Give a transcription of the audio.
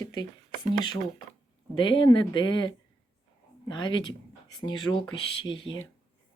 Сніжок. Де-не-де, навіть сніжок іще є.